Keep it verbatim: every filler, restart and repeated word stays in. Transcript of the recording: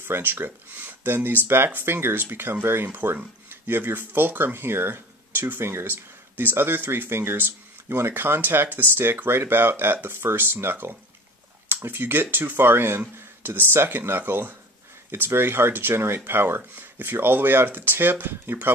French grip. Then these back fingers become very important. You have your fulcrum here, two fingers. These other three fingers, you want to contact the stick right about at the first knuckle. If you get too far in to the second knuckle, it's very hard to generate power. If you're all the way out at the tip, you're probably